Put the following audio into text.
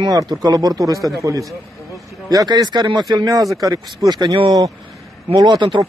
Martori, colaboratorul ăsta de poliție. Ia că este care mă filmează, care cu spâșca, m-a luat într-o